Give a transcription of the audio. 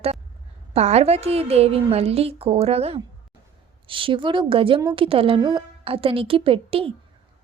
పార్వతీదేవి మళ్ళీ కోరగా శివుడు గజముఖి తలను అతనికి పెట్టి.